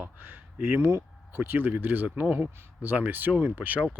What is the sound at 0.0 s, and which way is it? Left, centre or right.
Speech, right.